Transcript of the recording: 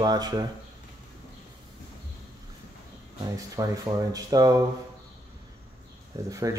Washer. Nice 24-inch stove. There's the fridge.